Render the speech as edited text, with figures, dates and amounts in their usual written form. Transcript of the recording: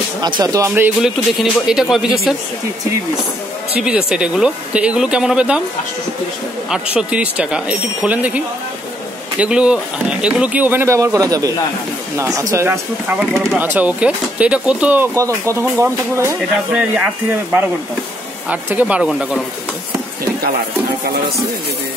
আচ্ছা, তো আমরা এগুলো একটু দেখে নিব। এটা কয় পিসের set? 3 piece. 3 পিসের সেট এগুলো। তো এগুলো কেমন হবে দাম? 830 টাকা। 830 টাকা। একটু খোলেন দেখি। এগুলো কি ওভেনে ব্যবহার করা যাবে? না। আচ্ছা, খাবার গরম। আচ্ছা, ওকে। তো এটা কতক্ষণ গরম থাকবে ভাইয়া? এটা আপনার 8 থেকে 12 ঘন্টা। 8 থেকে 12 ঘন্টা গরম থাকবে। কালার আছে।